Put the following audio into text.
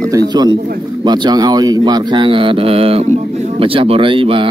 តិជនបាទចង់ឲ្យបាទខាងម្ចាស់បរិយបាទ។